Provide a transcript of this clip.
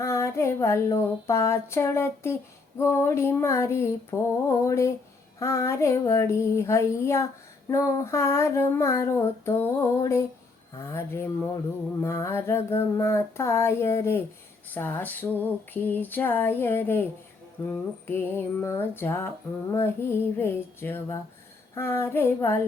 હારે વાલો પાછળથી ગોળી મારી ફોડે, હારે વળી હૈયા નો હાર મારો તોડે. હારે મોડું માર્ગમાં થાય રે, સાસુ ખીજાય રે, હું કેમ જાઉં મહી વેચવા? હારે વાલો.